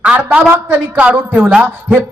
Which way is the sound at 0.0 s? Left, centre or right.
Centre.